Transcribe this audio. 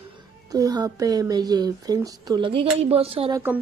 तो यहाँ पे मुझे फेंस तो लगेगा ही बहुत सारा कम।